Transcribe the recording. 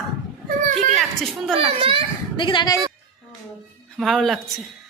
ঠিক লাগছে, সুন্দর লাগছে। দেখি দেখাই, ভালো লাগছে।